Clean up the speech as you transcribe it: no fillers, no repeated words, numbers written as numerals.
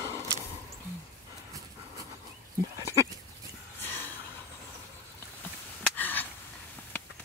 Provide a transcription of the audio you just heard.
Maddie.